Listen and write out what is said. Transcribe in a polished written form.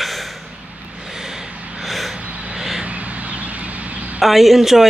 I enjoy.